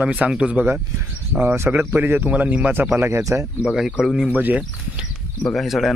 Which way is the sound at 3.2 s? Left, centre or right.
Right.